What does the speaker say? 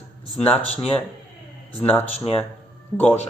Znacznie, znacznie gorzej.